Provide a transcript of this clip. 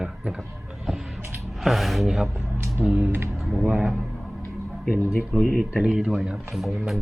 นะครับ นี่ครับ บอกว่า เป็นเทคโนโลยีอิตาลีด้วยนะครับผมก็ไม่มั่น